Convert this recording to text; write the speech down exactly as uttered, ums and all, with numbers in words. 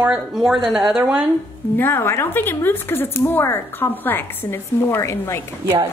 More, more than the other one? No, I don't think it moves because it's more complex and it's more in like... Yeah.